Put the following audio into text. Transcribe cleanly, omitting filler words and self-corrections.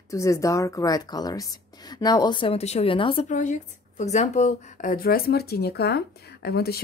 To these dark red colors. Now also I want to show you another project. For example, dress Martinica. I want to show